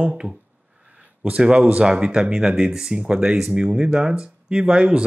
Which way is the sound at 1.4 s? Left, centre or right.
Right.